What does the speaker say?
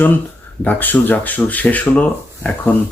ডাকসু জাকসুর শেষ হলো, এখন।